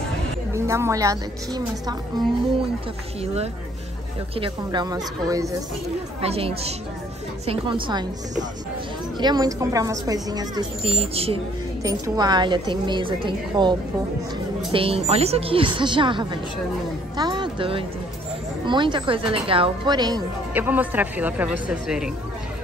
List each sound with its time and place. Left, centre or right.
0.5 s speech: centre
4.4 s speech: centre
9.2 s speech: centre